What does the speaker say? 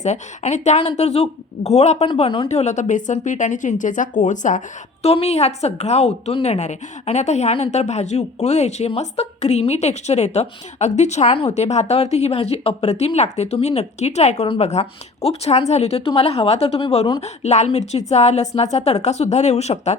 आहे. आणि त्यानंतर जो घोळ आपण बनवून ठेवला होता बेसन पीठ आणि चिंचेचा कोळसा, तो मी ह्यात सगळा ओतून देणार आहे. आणि आता ह्यानंतर भाजी उकळू द्यायची आहे. मस्त क्रीमी टेक्स्चर येतं, अगदी छान होते. भातावरती ही भाजी अप्रतिम लागते, तुम्ही नक्की ट्राय करून बघा, खूप छान झाली होती. तुम्हाला हवा तर तुम्ही वरून लाल मिरचीचा, लसणाचा तडकासुद्धा देऊ शकता.